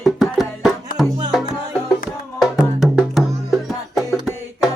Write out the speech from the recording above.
ঘাটে।